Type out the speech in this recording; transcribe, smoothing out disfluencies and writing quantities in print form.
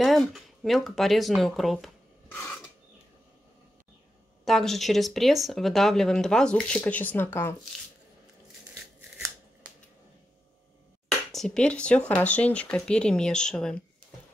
Добавляем мелко порезанный укроп. Также через пресс выдавливаем 2 зубчика чеснока. Теперь все хорошенечко перемешиваем.